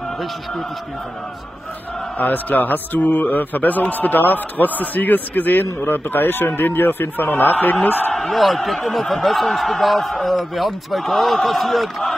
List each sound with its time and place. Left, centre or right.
2.1 s a man's voice: left
8.1 s speech: centre